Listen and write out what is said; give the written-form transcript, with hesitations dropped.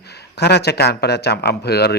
ข้าราชการประจำอำเภอหรื